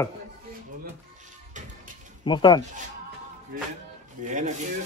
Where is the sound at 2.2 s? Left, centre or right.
Centre.